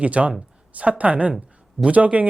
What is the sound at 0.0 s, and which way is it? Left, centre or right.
Speech, right.